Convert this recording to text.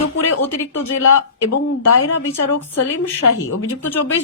দুপুরে অতিরিক্ত জেলা এবং দায়রা বিচারক সেলিম শাহী অভিযুক্ত 24।